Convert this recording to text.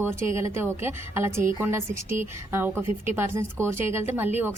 చేయగలిగితే ఓకే. అలా చేయకుండా 60, ఒక 50% స్కోర్ చేయగలిగితే మళ్ళీ.